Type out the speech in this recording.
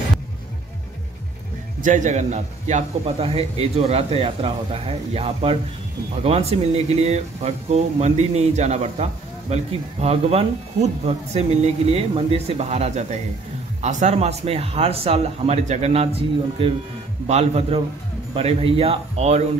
जय जगन्नाथ। क्या आपको पता है ये जो रथ यात्रा होता है, यहाँ पर भगवान से मिलने के लिए भक्त को मंदिर नहीं जाना पड़ता, बल्कि भगवान खुद भक्त से मिलने के लिए मंदिर से बाहर आ जाते हैं। आषाढ़ मास में हर साल हमारे जगन्नाथ जी, उनके बालभद्र बड़े भैया और।